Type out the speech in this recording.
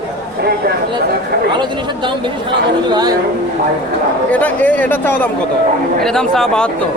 ভালো জিনিসের দাম বেশি সারা জীবনই ভাই। এটা চাওয়া দাম কত? এটা দাম চা 72।